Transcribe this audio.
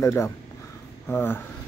Dalam. Ha.